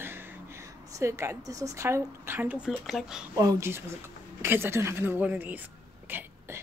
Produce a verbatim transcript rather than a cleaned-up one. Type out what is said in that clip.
So guys, this was kind of, kind of look like, oh jeez, was it? Kids, I don't have another one of these. Okay.